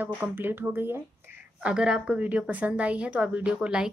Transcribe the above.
वो कंप्लीट हो गई है। अगर आपको वीडियो पसंद आई है तो आप वीडियो को लाइक।